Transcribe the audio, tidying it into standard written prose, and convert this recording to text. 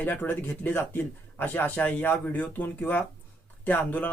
आठवड्यात घेतले जातील अशी आशा आहे. या व्हिडिओतून किंवा त्या आंदोलनातून.